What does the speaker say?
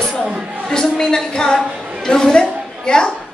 Slow. This doesn't mean that you can't move with it, yeah?